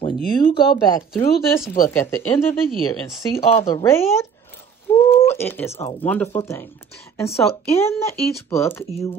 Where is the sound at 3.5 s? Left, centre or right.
Left.